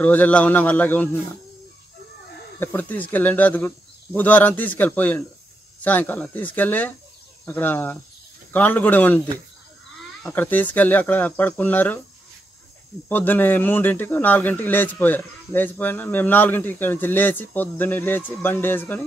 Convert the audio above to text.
రోజుల్లో ఉన్నాం అలాగే ఉంటున్నాం. ఎప్పుడు తీసుకెళ్ళండు అది బుధవారం తీసుకెళ్ళిపోయిండు. సాయంకాలం తీసుకెళ్ళి అక్కడ కాండ్లగూడెం ఉంది, అక్కడ తీసుకెళ్ళి అక్కడ పడుకున్నారు. పొద్దున్నే 3ంటికి 4ంటికి లేచిపోయారు. లేచిపోయినా మేము 4ంటికి ఇక్కడ నుంచి లేచి పొద్దున్నే లేచి బండి వేసుకొని.